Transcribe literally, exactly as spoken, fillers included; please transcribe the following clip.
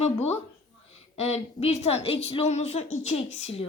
Bu. Ee, bir tane eksili, ondan sonra iki eksili.